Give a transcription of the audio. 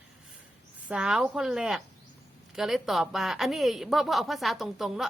สาวคนแรก ก็เลยตอบว่า อันนี้บ่เอาภาษาตรงๆ เนาะ